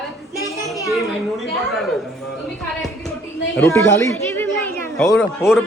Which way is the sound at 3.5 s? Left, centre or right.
Centre.